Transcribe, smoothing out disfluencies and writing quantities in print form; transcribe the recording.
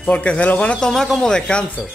Porque se lo van a tomar como descanso.